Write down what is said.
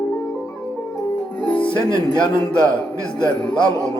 Senin yanında bizler lal olur.